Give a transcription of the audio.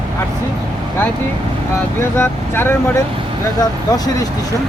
RC. গাড়িটি 2004-এর model, 2010-এর registration.